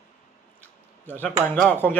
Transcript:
เดี๋ยวสักวันก็คงจะ